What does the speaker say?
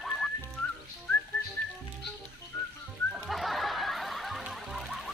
(no speech)